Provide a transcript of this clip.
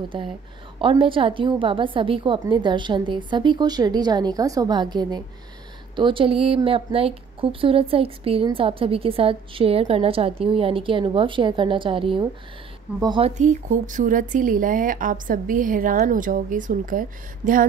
होता है। और मैं चाहती हूँ बाबा सभी को अपने दर्शन दे, सभी को शिरडी जाने का सौभाग्य दें। तो चलिए मैं अपना एक खूबसूरत सा एक्सपीरियंस आप सभी के साथ शेयर करना चाहती हूँ, यानी कि अनुभव शेयर करना चाह रही हूँ। बहुत ही खूबसूरत सी लीला है, आप सब भी हैरान हो जाओगे सुनकर। ध्यान।